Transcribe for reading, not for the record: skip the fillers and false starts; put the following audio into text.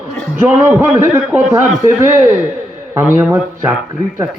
জনগণের কথা ভেবে আমি আমার চাকরিটাকে।